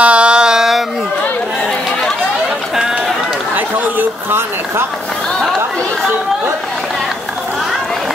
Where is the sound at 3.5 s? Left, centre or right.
Right.